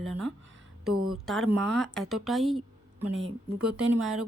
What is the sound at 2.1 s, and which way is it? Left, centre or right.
Speech, centre.